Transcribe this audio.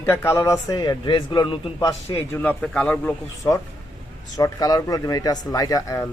এটা কালার আছে, ড্রেসগুলো নতুন পাচ্ছে, এই জন্য আপনার কালারগুলো খুব শর্ট শর্ট কালারগুলো, যেমন এটা আছে লাইট।